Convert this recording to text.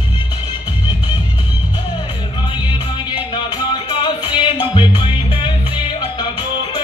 రాయే రాయే నా రాకాసే నువ్వే పైటేసే అట్టగో.